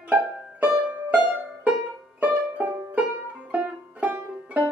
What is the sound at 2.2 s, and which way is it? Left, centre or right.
Music, centre.